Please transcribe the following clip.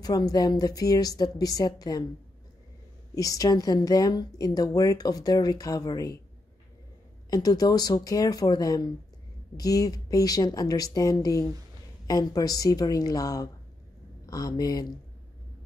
From them the fears that beset them. Strengthen them in the work of their recovery. And to those who care for them, give patient understanding and persevering love. Amen.